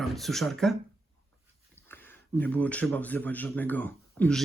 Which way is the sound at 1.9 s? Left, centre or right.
Centre.